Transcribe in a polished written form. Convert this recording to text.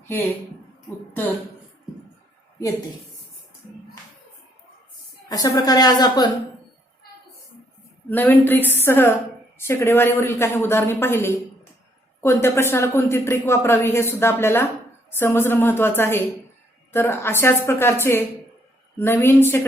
हे उत्तर येते. अशा प्रकारे आज आपण नवीन ट्रिक्ससह शेकडेवारीवरील काही उदाहरणे पाहिली. कोणत्या प्रश्नाला कोणती ट्रिक वापरावी हे सुद्धा आपल्याला समजणं महत्वाचं आहे. तर अशाच प्रकारचे नवीन शेकडे.